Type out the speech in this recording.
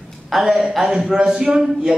A la exploración y al